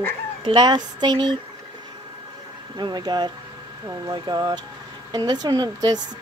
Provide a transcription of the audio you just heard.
glass thingy. Oh my god. Oh my god. And this one, this.